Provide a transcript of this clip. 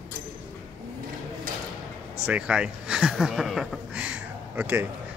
Say hi. Hello. Okay.